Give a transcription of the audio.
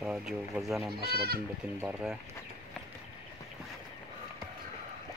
जो वज़न है माशाअल्लाह दिन ब दिन बढ़ रहा है।